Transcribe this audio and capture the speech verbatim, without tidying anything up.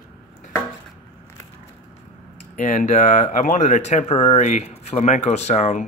And uh, I wanted a temporary flamenco sound.